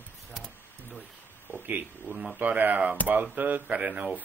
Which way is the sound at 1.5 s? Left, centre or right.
Right.